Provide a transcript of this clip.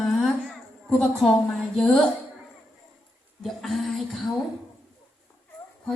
ผู้ปกครองมาเยอะ เดี๋ยวอายเขา